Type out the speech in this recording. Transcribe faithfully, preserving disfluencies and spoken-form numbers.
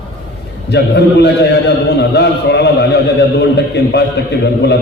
ज्या घरकुलाच्या याद्या दोन हजार सोळाला झाल्या होत्या, त्या दोन टक्के आणि पाच टक्के घरकुलात.